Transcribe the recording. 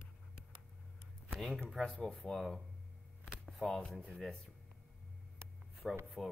An incompressible flow falls into this Froude flow